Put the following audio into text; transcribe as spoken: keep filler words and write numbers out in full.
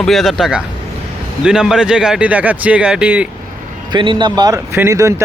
নব্বই হাজার টাকা। দুই নম্বরে যে গাড়িটি দেখাচ্ছি, এই গাড়িটি ফেনীর নাম্বার, ফেনী দৈন্তা।